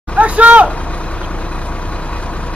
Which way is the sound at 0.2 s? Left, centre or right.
Right.